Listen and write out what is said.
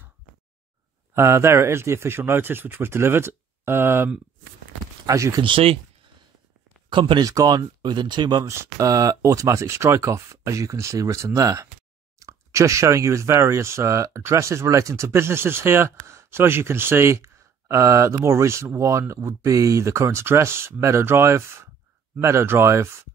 There it is, the official notice which was delivered. As you can see, company's gone within 2 months, automatic strike off, as you can see written there. Just showing you his various addresses relating to businesses here. So as you can see, the more recent one would be the current address, Meadow Drive, Meadow Drive.